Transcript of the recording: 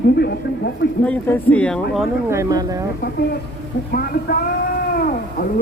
ได้ยินแต่เสียง อ๋อ นู่นไงมาแล้ว มาแล้วจ้า